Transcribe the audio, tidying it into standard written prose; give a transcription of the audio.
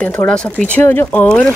थोड़ा सा पीछे हो जाओ और।